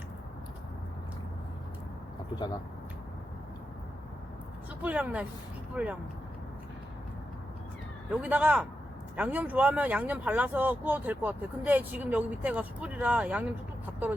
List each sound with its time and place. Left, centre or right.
2.3 s speech: centre
4.8 s speech: centre
8.1 s speech: centre